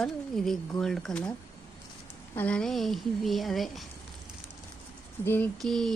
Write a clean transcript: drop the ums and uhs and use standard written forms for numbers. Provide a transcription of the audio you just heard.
ఇది gold colour. అలానే ఇవి అదే దీనికి.